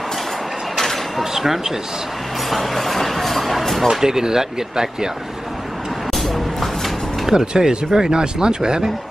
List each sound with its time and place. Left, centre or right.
0.7 s a sound: centre
1.3 s speech: centre
2.5 s a sound: centre
3.8 s speech: centre
6.1 s vehicle: centre
7.2 s speech: centre